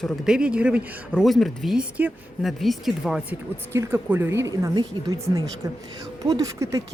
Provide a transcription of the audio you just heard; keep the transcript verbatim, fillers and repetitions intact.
сорок дев'ять гривень, розмір двісті на двісті двадцять. От скільки кольорів, і на них ідуть знижки. Подушки такі.